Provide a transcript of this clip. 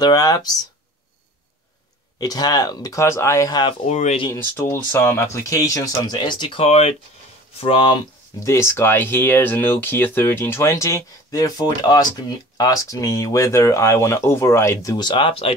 Other apps. Because I have already installed some applications on the SD card from this guy here, the Nokia 1320. Therefore, it asks me whether I want to override those apps. I